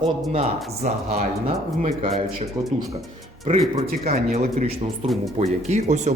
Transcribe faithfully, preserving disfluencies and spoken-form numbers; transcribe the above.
Одна загальна вмикаюча котушка, при протіканні електричного струму по якій ось.